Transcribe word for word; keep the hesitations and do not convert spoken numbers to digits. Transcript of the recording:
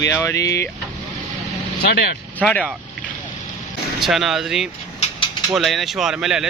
गया वा जी। साढ़े आठ। साढ़े आठ। अच्छा नाजरीन, भोला जी ने शवारमे ले ले।